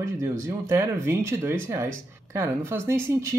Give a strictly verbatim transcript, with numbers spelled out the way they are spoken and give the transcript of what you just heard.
De Deus. E um tera, vinte e dois reais. Cara, não faz nem sentido.